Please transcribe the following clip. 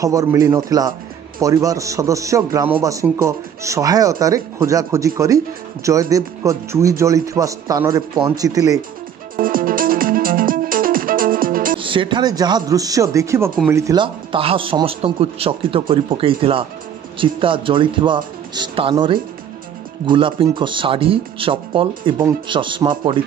ଖବର ମିଳିନଥିଲା। ପରିବାର ସଦସ୍ୟ ଗ୍ରାମବାସୀଙ୍କ ସହାୟତାରେ ଖୋଜାଖୋଜି କରି ଜୟଦେବଙ୍କ ଜୁଇ ଜଳିଥିବା ସ୍ଥାନରେ ପହଞ୍ଚିଥିଲେ। ସେଠାରେ ଯାହା ଦୃଶ୍ୟ ଦେଖିବାକୁ ମିଳିଥିଲା, ତାହା ସମସ୍ତଙ୍କୁ ଚକିତ କରି ପକାଇଥିଲା। ଚିତା ଜଳିଥିବା ସ୍ଥାନରେ ଗୋଲାପୀଙ୍କ ଶାଢ଼ୀ, ଚପଲ ଏବଂ ଚଷମା ପଡ଼ି।